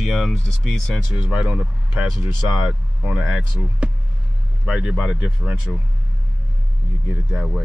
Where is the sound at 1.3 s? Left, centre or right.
Right.